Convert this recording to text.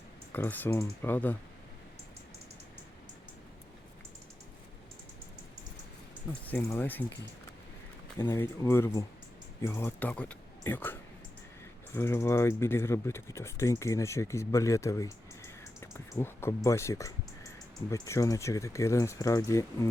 Красун, правда? Ось цей малесенький. Я навіть вирву його отак от, як виривають білі гриби, такий товстенький, наче якийсь балетовий. Такий, ух, кабасик, бочоночок такий, але насправді.